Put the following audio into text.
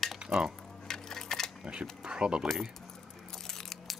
Oh, I should probably.